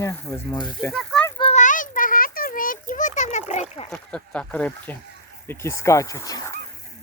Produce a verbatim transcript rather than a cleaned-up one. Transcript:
Ви зможете. Також бувають багато рибків, там, наприклад. Так, так, так, рибки, які скачуть.